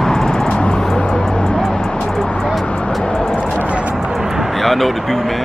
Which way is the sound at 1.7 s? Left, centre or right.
Left.